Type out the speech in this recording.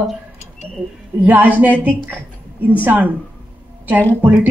राजनीतिक इंसान, चाहे वो।